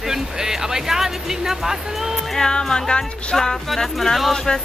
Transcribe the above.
5, ey. Aber egal, wir fliegen nach Barcelona. Ja, man, gar nicht geschlafen. Da ist meine andere Schwester.